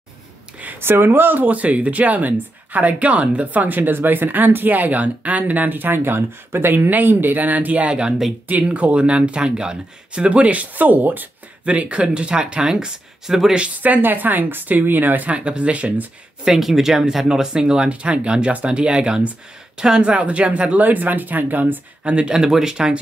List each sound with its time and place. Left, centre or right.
0.7 s speech: right
1.4 s speech: right
3.4 s speech: right
3.9 s speech: right; by 10.2 s centre
10.2 s speech: right
11.6 s speech: right; by 13.4 s centre
13.8 s speech: right
15.3 s speech: right
16.4 s speech: centre
17.3 s speech: centre
20.8 s speech: right
22.0 s speech: right